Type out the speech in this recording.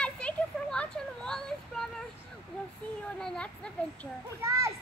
Thank you for watching the Wallace Brothers. We'll see you in the next adventure. Hey guys.